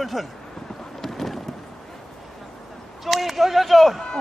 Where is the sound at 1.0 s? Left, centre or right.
Centre.